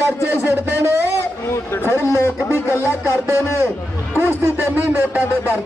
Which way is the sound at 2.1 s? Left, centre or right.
Left.